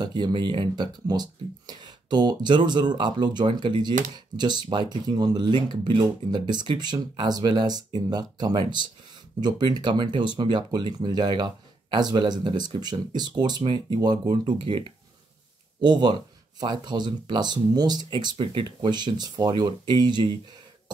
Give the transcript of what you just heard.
तक, ये मई एंड तक मोस्टली। तो ज़रूर ज़रूर आप लोग ज्वाइन कर लीजिए just by clicking on the link below in the description as well as in the comments. जो पिंड कमेंट है उसमें भी आपको लिंक मिल जाएगा as well as in the description. इस कोर्स में you are going to get over 5000 plus most expected questions for your AEJEE.